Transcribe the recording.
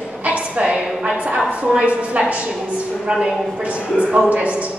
Expo, I'd set out 5 reflections from running Britain's oldest